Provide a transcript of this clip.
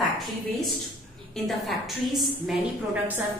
Factory waste. In the factories, many products are